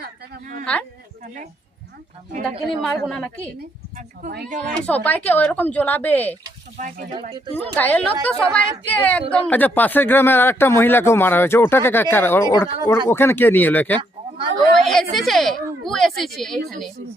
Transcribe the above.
আর ডাকিনি মারবো না নাকি? সবাইকে ওইরকম জ্বলাবে। গায়ের লোক তো সবাইকে একদম। আচ্ছা, পাশের গ্রামের আর একটা মহিলাকেও মারা হয়েছে, ওটাকে ওখানে কে নিয়ে এলো একে? ও এসেছে, ও এসেছে এখানে।